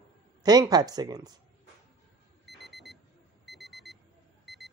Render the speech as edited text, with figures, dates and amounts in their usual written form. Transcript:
Think 5 seconds.